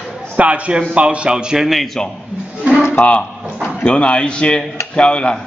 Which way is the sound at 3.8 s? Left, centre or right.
Left.